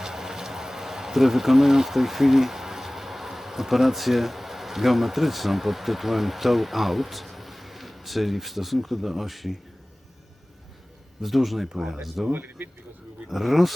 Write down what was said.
Które wykonują w tej chwili operację geometryczną pod tytułem toe out, czyli w stosunku do osi wzdłużnej pojazdu.